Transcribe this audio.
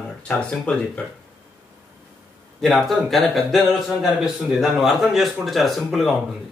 చాలా సింపుల్ చెప్పాడు. దీని అర్థం కానీ పెద్ద నిర్వచనం కనిపిస్తుంది, దాన్ని అర్థం చేసుకుంటే చాలా సింపుల్గా ఉంటుంది.